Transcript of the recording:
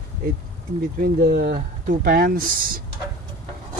It in between the two pans.